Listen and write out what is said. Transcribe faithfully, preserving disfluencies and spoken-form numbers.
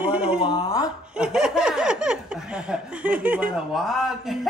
Wanna walk? Monkey wanna walk?